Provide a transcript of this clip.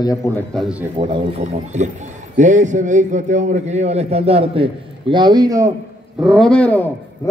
Allá por la estancia Juan Adolfo Montiel. De ese me dijo este hombre que lleva el estandarte, Gabino Romero.